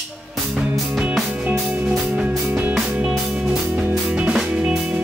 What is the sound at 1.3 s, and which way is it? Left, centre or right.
Music, centre.